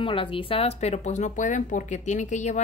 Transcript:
Las guisadas, pero pues no pueden porque tienen que llevar.